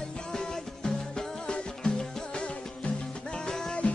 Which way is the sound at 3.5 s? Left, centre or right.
Centre.